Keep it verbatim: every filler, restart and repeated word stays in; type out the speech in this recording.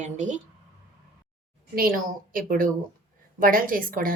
నేను ఇప్పుడు వడలు చేసుకోవడానికి.